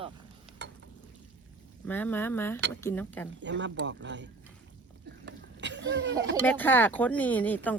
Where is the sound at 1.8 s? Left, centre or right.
Centre.